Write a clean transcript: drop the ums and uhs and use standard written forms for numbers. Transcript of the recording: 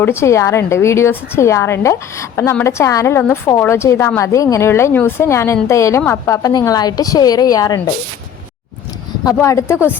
ചെയ്യാറുണ്ട്, വീഡിയോസ് ചെയ്യാറുണ്ട്. അപ്പം നമ്മുടെ ചാനൽ ഒന്ന് ഫോളോ ചെയ്താൽ മതി. ഇങ്ങനെയുള്ള ന്യൂസ് ഞാൻ എന്തായാലും അപ്പം നിങ്ങളായിട്ട് ഷെയർ ചെയ്യാറുണ്ട്. അപ്പോൾ അടുത്ത ക്വസ്റ്റ്യൻ.